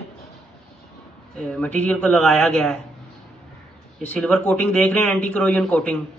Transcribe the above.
Material को लगाया गया है। ये सिल्वर कोटिंग देख रहे हैं, anti corrosion coating.